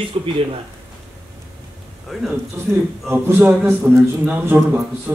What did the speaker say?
बिचको पिरियडमा। होइन, जस्तै पूजा आकाश भनेर जुन नाम जोड्नु भएको छ।